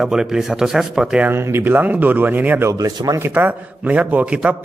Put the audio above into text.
Boleh pilih satu. Saya seperti yang dibilang, dua-duanya ini ada obelisk. Cuman kita melihat bahwa kita